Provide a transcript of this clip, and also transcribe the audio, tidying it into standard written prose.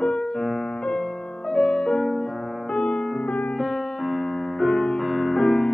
(no speech)